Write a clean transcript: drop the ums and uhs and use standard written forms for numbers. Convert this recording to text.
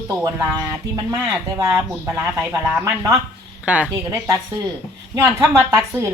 ตัวลาที่มันมาแต่ว่าบุญปลาไปปลามันเนาะ ค่ะ เจ๊ก็เลยตัดซื้อย้อนคำว่าตัดซื้อ